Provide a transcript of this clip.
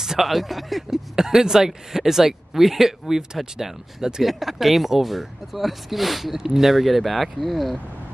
Stuck. It's like we've touched down. That's it. Game over. That's what I was going to say. You never get it back? Yeah.